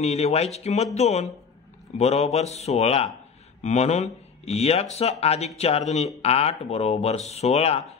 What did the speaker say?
वायची किंमत 2 बरोबर 16. म्हणून यक्स अधिक 4 दुनी 8 बरोबर 16.